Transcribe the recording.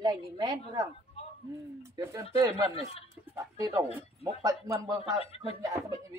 Lei ni men prong. Tiên tiên tê mưn ni. Tê đâu. Mục tách mưn bơ ta khơi nhà cái bệnh.